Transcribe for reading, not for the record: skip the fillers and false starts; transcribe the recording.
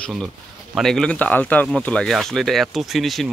সুন্দর, মানে এগুলো কিন্তু আলতার মতো লাগে। আসলে এটা এত ফিনিশিং।